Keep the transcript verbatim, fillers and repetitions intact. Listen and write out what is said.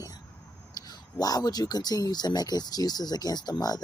Why would you continue to make excuses against the mother?